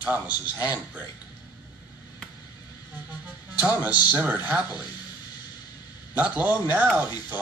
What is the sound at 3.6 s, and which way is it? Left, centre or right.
Speech, right.